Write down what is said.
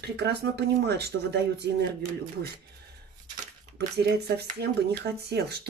Прекрасно понимает, что вы даете энергию, любовь. Потерять совсем бы не хотел. Что